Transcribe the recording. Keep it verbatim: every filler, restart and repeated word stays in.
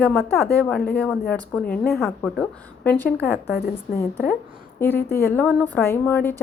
ಈಗ ಮತ್ತೆ ಅದೇ ಬಾಣಲಿಗೆ ಒಂದು ಎರಡು ಸ್ಪೂನ್ ಎಣ್ಣೆ ಹಾಕ್ಬಿಟ್ಟು ಮೆಣಸಿನ್ಕಾಯಿ ಹಾಕ್ತಾಯಿದ್ದೀನಿ ಸ್ನೇಹಿತರೆ. ಈ ರೀತಿ ಎಲ್ಲವನ್ನು ಫ್ರೈ ಮಾಡಿ.